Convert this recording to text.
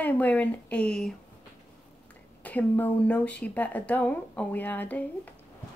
I'm wearing a kimono, she better don't. Oh yeah, I did.